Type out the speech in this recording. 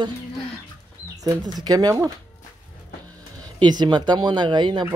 Siéntese, ¿qué, mi amor? Y si matamos una gallina,